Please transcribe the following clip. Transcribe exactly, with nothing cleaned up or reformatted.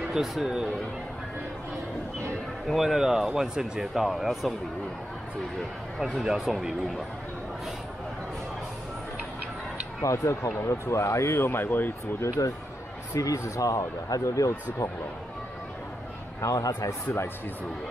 就是因为那个万圣节到了，要送礼物嘛，是不是？万圣节要送礼物嘛。把这个恐龙就出来啊，因为有买过一只，我觉得这 C P 值超好的，它就六只恐龙，然后它才四百七十五。